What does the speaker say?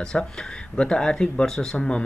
छ। गत आर्थिक वर्षसम्ममा।